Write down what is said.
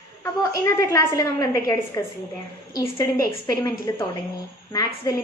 അപ്പോൾ ഇന്നത്തെ ക്ലാസ്സിൽ നമ്മൾ എന്തൊക്കെയാണ് ഡിസ്കസ് ചെയ്തത്? ഈസ്റ്റഡിന്റെ എക്സ്പെരിമെൻറ്റിൽ തുടങ്ങി, മാക്സ്വെല്ലിന്റെ